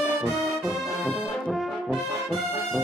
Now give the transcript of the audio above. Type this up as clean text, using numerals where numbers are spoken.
(no speech)